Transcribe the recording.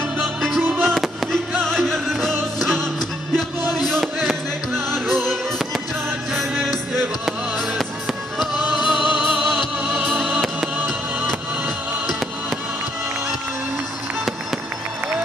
Romántica y hermosa, de amor yo te declaro, muchacha, en este vals.